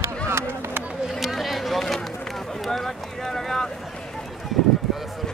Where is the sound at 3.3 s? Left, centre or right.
Centre.